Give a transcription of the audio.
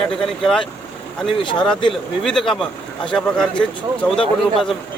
या ठिकाणी केला आहे आणि शहरातील विविध कामं अशा प्रकारचे 14 कोटी रुपयाचं.